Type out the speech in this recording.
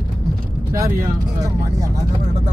சரியா? மணி.